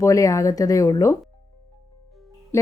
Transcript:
പോലെ ആകത്തതേ ഉള്ളൂ.